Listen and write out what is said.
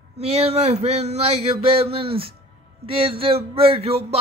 Me and my friend Micah Bevins did the virtual.